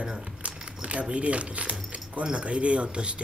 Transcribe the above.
これ多分入れようとした。こん中入れようとして。